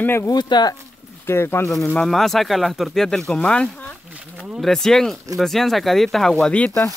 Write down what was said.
Me gusta que cuando mi mamá saca las tortillas del comal, recién sacaditas, aguaditas.